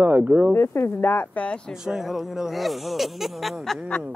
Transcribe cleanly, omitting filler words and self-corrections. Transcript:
Girl. This is not fashion, I'm showing you. Hold on, give me another hug. Hold on, let me get another hug. Damn.